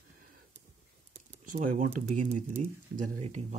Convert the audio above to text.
So I want to begin with the generating.